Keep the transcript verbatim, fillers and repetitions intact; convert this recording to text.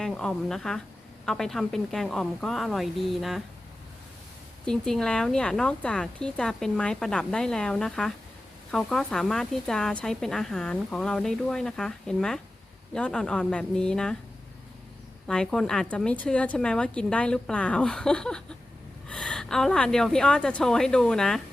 งอ่อมนะคะ เอาไปทำเป็นแกงอ่อมก็อร่อยดีนะ จริงๆแล้วเนี่ยนอกจากที่จะเป็นไม้ประดับได้แล้วนะคะ เขาก็สามารถที่จะใช้เป็นอาหารของเราได้ด้วยนะคะ เห็นไหม ยอดอ่อนๆแบบนี้นะ หลายคนอาจจะไม่เชื่อใช่ไหมว่ากินได้หรือเปล่า เอาล่ะเดี๋ยวพี่อ้อจะโชว์ให้ดูนะ